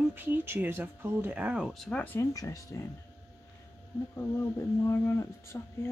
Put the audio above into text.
Peachier as I've pulled it out, so that's interesting. I'm going to put a little bit more on at the top here.